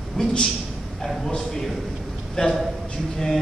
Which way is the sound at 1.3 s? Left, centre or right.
Centre.